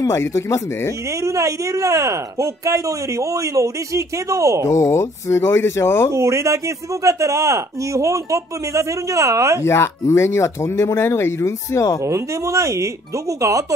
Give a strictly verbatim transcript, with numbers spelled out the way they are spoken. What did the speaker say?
まい入れときますね。入れるな入れるな。北海道より多いの嬉しいけど。どう？すごいでしょ？これだけすごかったら日本トップ目指せるんじゃない？いや、上にはとんでもないのがいるんすよ。とんでもない？どこかあった。